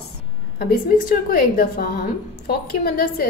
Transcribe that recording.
अब इस मिक्सचर को एक दफ़ा हम फॉक की मदद से।